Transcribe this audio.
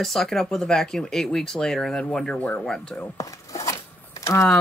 Suck it up with a vacuum 8 weeks later and then wonder where it went to.